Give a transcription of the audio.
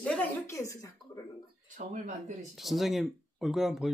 내가 이렇게 해서 자꾸 그러는 거야. 점을 만들으시고. 선생님 얼굴 한번 보여.